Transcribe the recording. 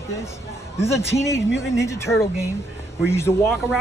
This is a Teenage Mutant Ninja Turtle game where you used to walk around.